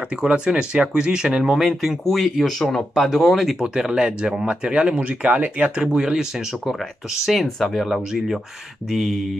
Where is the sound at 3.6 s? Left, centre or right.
Centre.